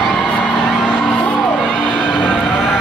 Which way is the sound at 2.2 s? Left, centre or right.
Centre.